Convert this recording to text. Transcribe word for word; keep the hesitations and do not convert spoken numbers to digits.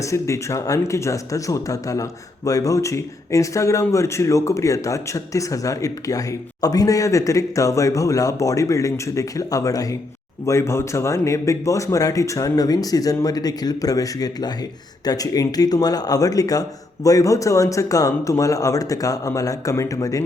प्रसिद्धीच्या आणखी जास्त झोतात आला. वैभवची इंस्टाग्रामवरची लोकप्रियता छत्तीस हजार इतकी आहे. अभिनयाव्यतिरिक्त वैभवला बॉडी बिल्डिंगची देखील आवड आहे. वैभव चव्हाणने बिग बॉस मराठीच्या नवीन सीझनमध्ये देखील प्रवेश घेतला आहे. त्याची एंट्री तुम्हाला आवडली का? वैभव चव्हाणचं काम तुम्हाला आवडतं का? आम्हाला कमेंटमध्ये.